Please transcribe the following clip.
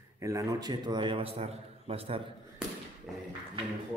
En la noche todavía va a estar de mejor.